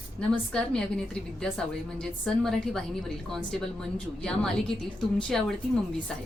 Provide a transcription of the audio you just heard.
नमस्कार, मी अभिनेत्री विद्या सावळे, म्हणजेच सन मराठी वाहिनीवरील कॉन्स्टेबल मंजू या मालिकेतील तुमची आवडती मम्मी साहेब.